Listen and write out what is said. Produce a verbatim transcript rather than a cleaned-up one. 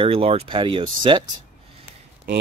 Very large patio set.